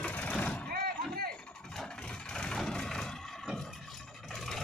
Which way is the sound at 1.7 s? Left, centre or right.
Centre.